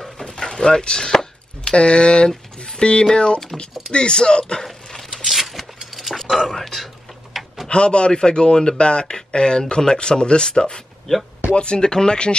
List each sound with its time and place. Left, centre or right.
0.2 s a sound: centre
3.5 s speech: centre
3.9 s speech: left
5.1 s a sound: centre
6.5 s speech: centre
7.6 s speech: left